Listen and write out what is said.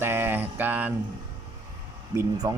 แต่การ บินของ